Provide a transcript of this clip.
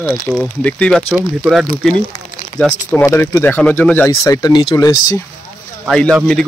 হ্যাঁ, তো দেখতেই পাচ্ছ ভেতরে আর ঢুকিনি, জাস্ট তোমাদের একটু দেখানোর জন্য যাই সাইডটা নিয়ে চলে এসেছি। I love Mirik.